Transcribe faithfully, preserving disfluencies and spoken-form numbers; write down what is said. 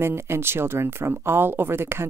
And children from all over the country.